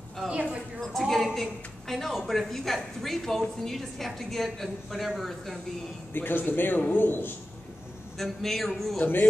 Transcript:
Yeah, but you're To get anything, I know, but if you got three votes, then you just have to get whatever is gonna be. Because the mayor rules. The mayor rules. The mayor.